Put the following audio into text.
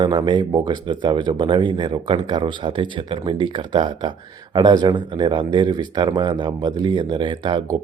નામે બોગસ દસ્તાવેજો બનાવીને રોકાણકારો સાથે છેતરપિંડી કરતા હતા. અડાજણ અને રાંદેર વિસ્તારમાં નામ બદલી અને રહેતા.